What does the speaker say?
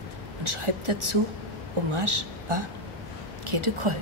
Und schreibt dazu Hommage à Käthe Kollwitz.